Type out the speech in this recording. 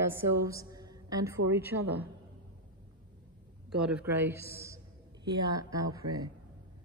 Ourselves and for each other. God of grace, hear our prayer.